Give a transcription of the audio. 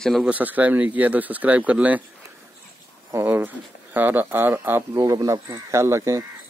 Channel को subscribe नहीं किया तो सब्सक्राइब कर लें और आप लोग अपना ख्याल रखें।